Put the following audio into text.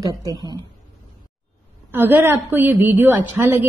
करते हैं। अगर आपको ये वीडियो अच्छा लगे।